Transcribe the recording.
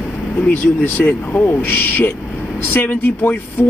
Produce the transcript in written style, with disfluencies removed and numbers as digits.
Let me zoom this in. Oh shit. 17.4